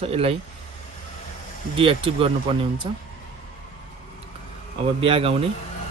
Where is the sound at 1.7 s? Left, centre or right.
Centre.